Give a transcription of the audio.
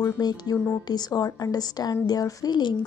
Make you notice or understand their feelings.